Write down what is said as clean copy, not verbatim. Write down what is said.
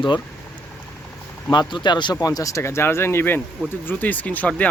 মাত্র 1350 টাকা। যারা যারা নেবেন অতি দ্রুত স্ক্রিনশট দিয়ে।